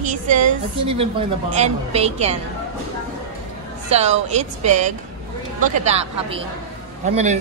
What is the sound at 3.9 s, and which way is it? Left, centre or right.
A woman's voice, right.